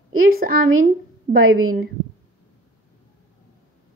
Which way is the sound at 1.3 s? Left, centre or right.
Right.